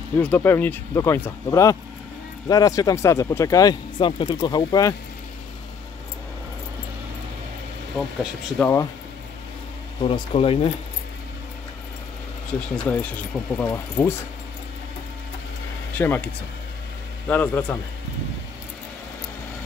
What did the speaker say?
Już dopełnić do końca, dobra? Zaraz się tam wsadzę, poczekaj. Zamknę tylko chałupę. Pompka się przydała po raz kolejny. Wcześniej zdaje się, że pompowała wóz. Siema, Kico. Zaraz wracamy.